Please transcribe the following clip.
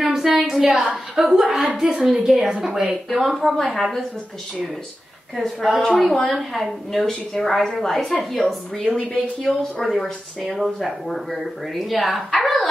Know what I'm saying? Yeah. Oh, ooh, I had this, I need to get it. I was like, wait. The one problem I had with was the shoes. Because Forever 21 had no shoes. They were either like They had heels. Really big heels or they were sandals that weren't very pretty. Yeah. I really